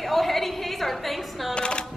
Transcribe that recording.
Oh, Hetty Hayes, thanks, Nano.